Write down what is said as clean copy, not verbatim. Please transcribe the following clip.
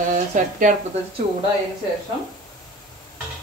ചട്ടി അടുപ്പത്ത് ചൂടായതിന് ശേഷം.